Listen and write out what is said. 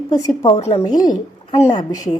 ஐப்பசி பௌர்ணமியில் அன்னாபிஷேகம்.